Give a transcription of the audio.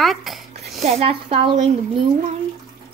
That's following the blue one.